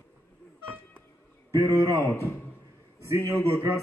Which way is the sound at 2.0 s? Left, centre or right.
Left.